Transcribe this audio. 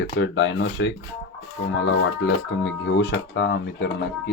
घेतोय डायनोशेक. तुम्हाला वाटल्यास तुम्ही घेऊ शकता, आम्ही तर नक्की.